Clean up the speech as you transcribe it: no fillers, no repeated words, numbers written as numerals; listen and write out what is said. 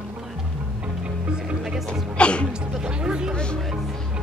I guess it's but like regardless.